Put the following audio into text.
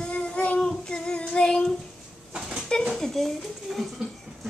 Ding, ding.